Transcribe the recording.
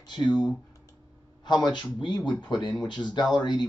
To how much we would put in, which is $1.81.